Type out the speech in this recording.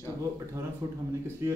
वो 18 फुट हमने किस लिए?